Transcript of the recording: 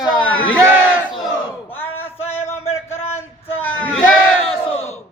विजय असो. बाळासाहेब आंबेडकरांचा विजय असो.